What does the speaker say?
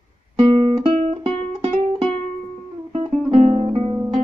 (no speech)